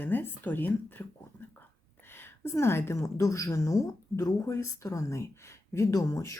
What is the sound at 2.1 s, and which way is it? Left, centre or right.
Speech, left.